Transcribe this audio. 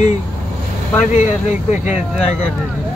پہلی علی کوشش ٹرائی کردے سی۔